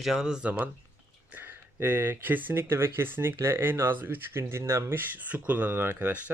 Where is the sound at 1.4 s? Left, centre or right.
Right.